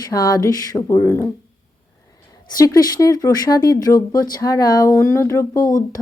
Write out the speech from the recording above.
সাদৃশ্যপূর্ণ। শ্রীকৃষ্ণের প্রসাদী দ্রব্য ছাড়া অন্য দ্রব্য।